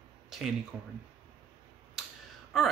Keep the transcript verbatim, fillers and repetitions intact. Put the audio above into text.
Candy corn. All right.